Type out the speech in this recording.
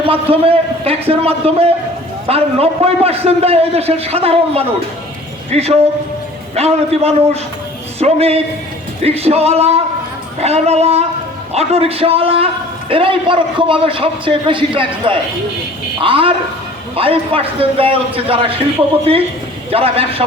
মাধ্যমে, ট্যাক্সের মাধ্যমে, তার 90% দেয় এই দেশের সাধারণ মানুষ, কৃষক, মেহনতি মানুষ, শ্রমিক, রিক্সাওয়ালা, ভ্যানওয়ালা, অটো রিক্সাওয়ালা, এরাই পরোক্ষভাবে সবচেয়ে বেশি ট্যাক্স দেয়। আর 5% দেয় হচ্ছে যারা শিল্পপতি, যারা ব্যবসা।